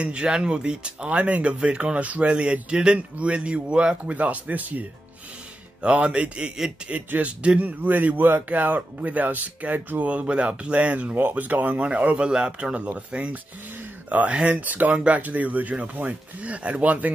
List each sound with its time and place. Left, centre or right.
0.0 s speech: centre
7.1 s speech: right
7.8 s speech: right